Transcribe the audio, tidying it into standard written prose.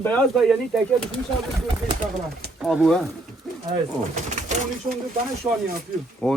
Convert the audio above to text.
Beyaz da yeni teke düşmüş abi 4-5 takla. Ha bu ha. Evet. 13-14 tane şu an yapıyor.